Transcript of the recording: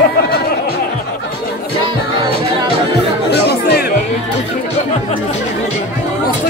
Pasta yiyelim. Pasta.